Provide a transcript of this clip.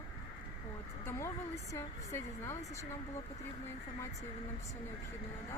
От, домовилися, все дізналися, що нам було потрібно інформацію, він нам всю необхідну надав.